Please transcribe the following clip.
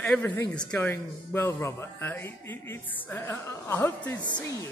Everything's going well, Robert. I hope to see you.